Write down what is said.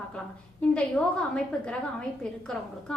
பார்க்கலாங்க. இந்த யோக அமைப்பு கிரக அமைப்பு இருக்கிறவங்களுக்கு.